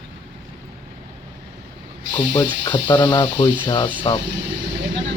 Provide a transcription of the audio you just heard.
ખૂબ જ ખતરનાક હોય છે આ સાપ.